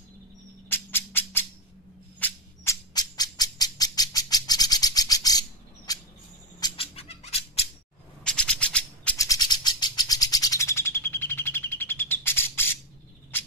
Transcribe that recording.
(no speech)